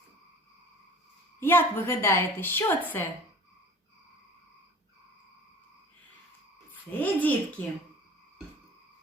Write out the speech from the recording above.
Як ви гадаєте, що це? Це, дітки,